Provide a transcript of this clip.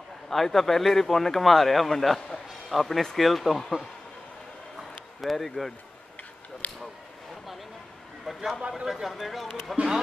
اج تاں پہلی واری پن کما رہیا منڈا اپنی سکل توں۔ Very good. بچہ کر دے گا اوہنوں۔